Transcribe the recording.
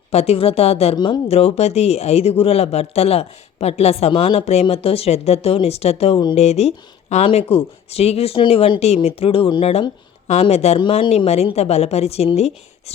పతివ్రతా ధర్మం. ద్రౌపది ఐదుగురుల భర్తల పట్ల సమాన ప్రేమతో, శ్రద్ధతో, నిష్ఠతో ఉండేది. ఆమెకు శ్రీకృష్ణుని వంటి మిత్రుడు ఉండడం ఆమె ధర్మాన్ని మరింత బలపరిచింది.